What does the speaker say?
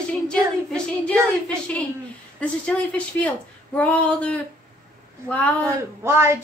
Jellyfishing, jellyfishing. This is Jellyfish Field, where all the wild Wide.